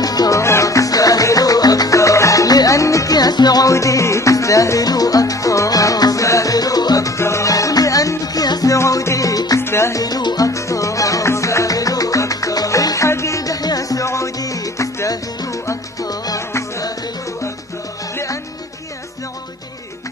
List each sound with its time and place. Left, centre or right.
0.0 s music: left
0.4 s music: left
3.7 s music: left
8.7 s music: left
9.6 s music: left
10.0 s music: left
18.1 s music: left